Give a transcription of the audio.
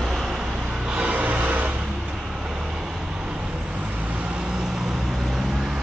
(no speech)